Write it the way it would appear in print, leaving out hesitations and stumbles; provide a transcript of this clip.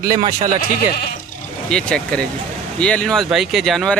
ले माशाल्लाह, ठीक है। ये चेक करें जी, ये अली नवाज भाई के जानवर।